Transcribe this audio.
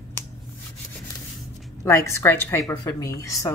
like scratch paper for me. So